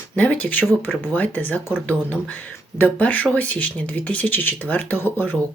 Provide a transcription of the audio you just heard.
Навіть якщо ви перебуваєте за кордоном, до 1 січня 2004 року.